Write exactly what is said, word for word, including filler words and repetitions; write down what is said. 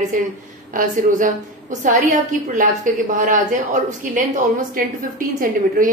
and serosa, वो सारी आपकी प्रोलैप्स करके बाहर आ जाए और उसकी length almost ten to fifteen centimeter।